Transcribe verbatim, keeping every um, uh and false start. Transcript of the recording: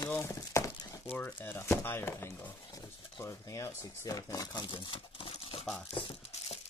Angle or at a higher angle. So let's just pull everything out so you can see everything that comes in the box.